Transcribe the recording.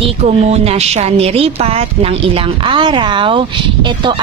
Di ko muna siya niripat ng ilang araw. Ito.